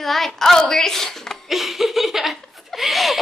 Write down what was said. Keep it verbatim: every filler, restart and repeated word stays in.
Like? Oh, we're Yeah.